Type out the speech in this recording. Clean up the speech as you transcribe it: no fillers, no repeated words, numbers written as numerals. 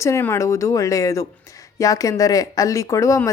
ಮಾಡುವುದು ಒಳ್ಳೆಯದು. ಯಾಕೆಂದರೆ ಅಲ್ಲಿ ಕೊಡುವ.